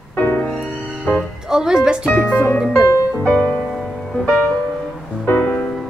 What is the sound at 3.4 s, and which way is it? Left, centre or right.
Music, left.